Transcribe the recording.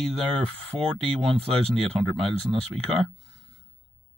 There are 41,800 miles in this wee car.